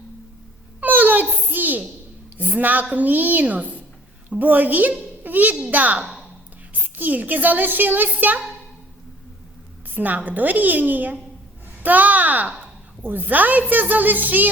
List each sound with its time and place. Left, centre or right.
0.8 s a sound: right
2.5 s a child's voice: right
9.9 s a child's voice: right